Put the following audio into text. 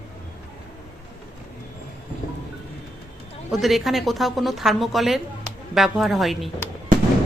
ওদের এখানে কোথাও কোনো থার্মোকলের ব্যবহার হয়নি।